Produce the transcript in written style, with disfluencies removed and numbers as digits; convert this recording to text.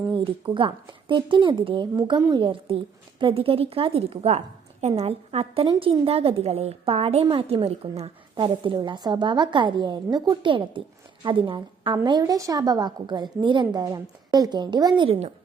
ഇരിക്കുക, തെറ്റിനെതിരെ മുഖമുയർത്തി പ്രതികരിക്കാതിരിക്കുക. എന്നാൽ അത്തരം ചിന്താഗതികളെ പാടെ മാറ്റിമറിക്കുന്ന തരത്തിലുള്ള സ്വഭാവക്കാരിയായിരുന്നു കുട്ട്യേടത്തി. അതിനാൽ അമ്മയുടെ ശാപവാക്കുകൾ നിരന്തരം കേൾക്കേണ്ടി വന്നിരുന്നു.